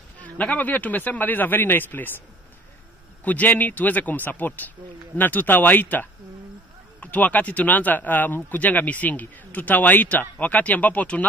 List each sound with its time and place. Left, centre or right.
0.2 s speech: centre
3.3 s speech: left